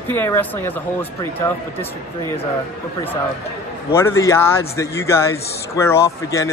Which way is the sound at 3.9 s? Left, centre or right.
Centre.